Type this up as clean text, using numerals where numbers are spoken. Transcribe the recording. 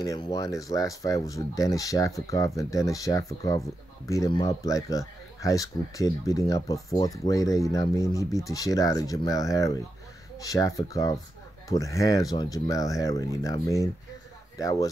And 1. His last fight was with Denis Shafikov, and Denis Shafikov beat him up like a high school kid beating up a fourth grader, you know what I mean? He beat the shit out of Jamel Herring. Shafikov put hands on Jamel Herring, you know what I mean? That was